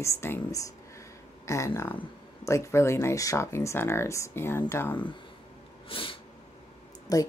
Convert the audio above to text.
things and like really nice shopping centers, and like.